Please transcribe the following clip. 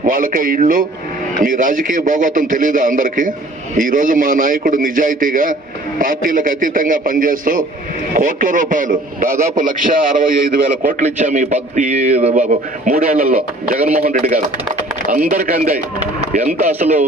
వాళ్ళకే ఇళ్ళు. మీ రాజకీయ భోగోతం తెలియదా అందరికీ? ఈ రోజు మా నాయకుడు నిజాయితీగా పార్టీలకు అతీతంగా పనిచేస్తూ కోట్ల రూపాయలు, దాదాపు 1,65,000 కోట్లు ఇచ్చాము ఈ 3 ఏళ్లలో జగన్మోహన్ రెడ్డి గారు. అందరికీ అందాయి. ఎంత అసలు.